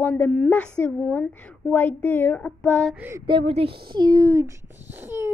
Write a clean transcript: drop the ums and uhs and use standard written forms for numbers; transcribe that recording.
The massive one right there, but there was a huge, huge.